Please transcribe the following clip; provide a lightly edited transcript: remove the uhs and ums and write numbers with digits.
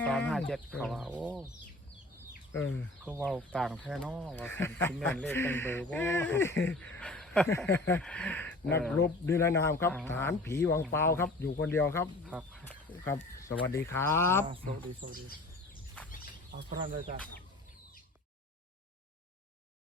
357เขาว่าโอ้ เออ คือเว้าต่างแท้เนาะว่าซั่นสิแม่นเลขเป็นเบอร์บ่ นักรบนิรนามครับฐานผีวังเปาครับ อยู่คนเดียวครับ ครับ ครับ สวัสดีครับ สวัสดีสวัสดีเอาพระเลยจ้ะ